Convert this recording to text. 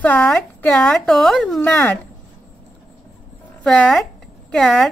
Fat, cat और mat. Fat, cat.